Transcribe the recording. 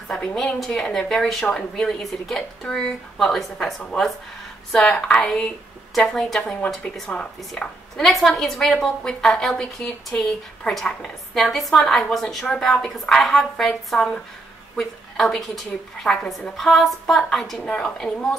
I've been meaning to, and they're very short and really easy to get through. Well, at least the first one was. So I definitely, definitely want to pick this one up this year. The next one is read a book with an LBQT protagonist. Now this one I wasn't sure about because I have read some with LBQT protagonists in the past, but I didn't know of any more.